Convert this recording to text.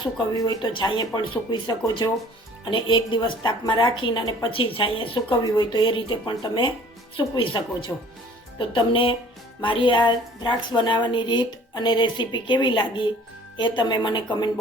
સૂકવવી હોય તો છાંયે પણ સૂકવી શકો છો અને એક દિવસ તાપમાં રાખીને અને પછી છાંયે સૂકવવી હોય તો એ રીતે પણ તમે સૂકવી શકો છો. તો તમને મારી આ દ્રાક્ષ બનાવવાની રીત અને રેસીપી કેવી લાગી એ તમે મને કમેન્ટ